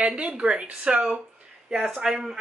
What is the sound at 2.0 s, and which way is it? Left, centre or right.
Speech, centre.